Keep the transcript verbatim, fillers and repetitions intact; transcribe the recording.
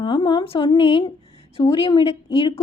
ஆமாம், சொன்னேன். சூரியம் இருக்கும்.